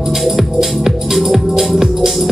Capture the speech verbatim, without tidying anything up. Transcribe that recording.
(no speech)